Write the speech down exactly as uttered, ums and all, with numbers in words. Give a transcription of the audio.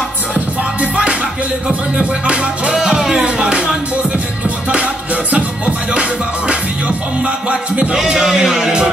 forty-five back your little friend them where I watch. A real bad man bossy make no water that. Stand up over your river, pray for your come back, watch me now.